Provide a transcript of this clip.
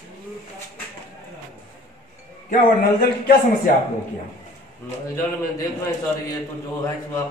क्या हुआ नल जल की क्या समस्या आप लोगों की यहाँ? नल जल में देख रहे हैं सर, ये तो जो है सो।